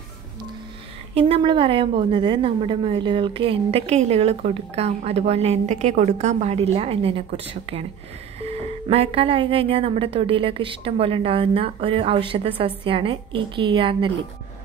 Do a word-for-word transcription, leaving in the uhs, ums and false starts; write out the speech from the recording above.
ഇന്ന് നമ്മൾ പറയാൻ പോകുന്നത് നമ്മുടെ മുയലുകൾക്ക് എന്തൊക്കെ ഇലകൾ കൊടുക്കാം, അതുപോലെ എന്തൊക്കെ കൊടുക്കാൻ പാടില്ല എന്നതിനെക്കുറിച്ചൊക്കെയാണ്. മഴക്കാലമായി കഴിഞ്ഞാൽ നമ്മുടെ തൊടിയിലൊക്കെ ഇഷ്ടം പോലെ ഉണ്ടാകുന്ന ഒരു ഔഷധ സസ്യമാണ് ഈ കീഴാർനെല്ലി.